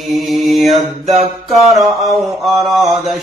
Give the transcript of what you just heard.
يذكر أو أراد.